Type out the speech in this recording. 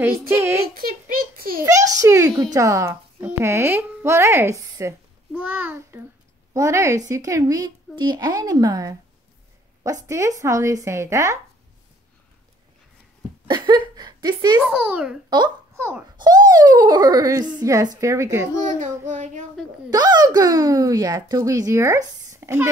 Tasty. Fish, fish. Fish. Good job. Okay. What else? What? What else? You can read the animal. What's this? How do you say that? This is horse. Oh? Horse. Horse. Yes, very good. Dog, dog, dog. Dog. Yeah, dog is yours. And